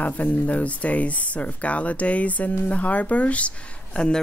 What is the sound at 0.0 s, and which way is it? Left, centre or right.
Speech, left.